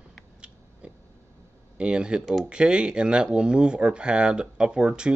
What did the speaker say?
And hit OK, and that will move our pad upward to